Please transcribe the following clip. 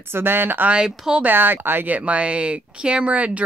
So then I pull back, I get my camera